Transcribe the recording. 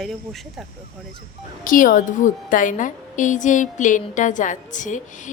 বাইরে বসে তারপর ঘরে যাব। কি অদ্ভুত, তাই না? এই যে এই প্লেনটা যাচ্ছে।